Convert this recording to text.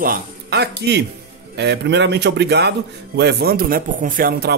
Lá. Aqui, primeiramente, obrigado o Evandro, né, por confiar no trabalho.